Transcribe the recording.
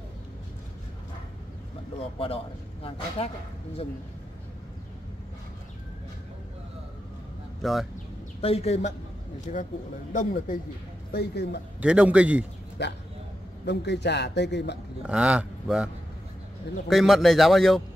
Mận đỏ, quả đỏ đấy, hàng khai thác đấy, trong rừng. Rồi. Tây cây mận, để cho các cụ là đông là cây gì? Tây cây mận. Thế đông cây gì? Dạ. Đông cây trà, tây cây mận thì đúng. À, vâng. Cây mận này giá bao nhiêu?